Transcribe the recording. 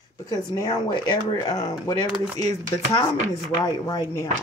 Because now whatever this is, the timing is right right now.